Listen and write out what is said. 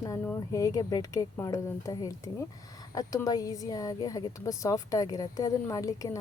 ನಾನು ಹೇಗೆ bread cake ಮಾಡೋದು ಅಂತ ಹೇಳ್ತೀನಿ. ಅದು ತುಂಬ ಈಸಿಯಾಗಿ ಹಾಗೆ ತುಂಬ ಸಾಫ್ಟಾಗಿರುತ್ತೆ. ಅದನ್ನು ಮಾಡಲಿಕ್ಕೆ.